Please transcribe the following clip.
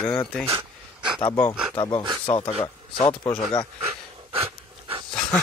Hein? Tá bom, tá bom. Solta agora. Solta pra eu jogar.